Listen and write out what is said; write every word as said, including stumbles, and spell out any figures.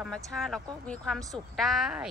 รรมชาติเราก็มีความสุขได้